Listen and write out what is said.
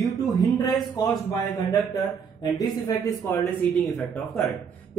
Due to hindrance caused by a conductor, and this effect is called as heating effect of current.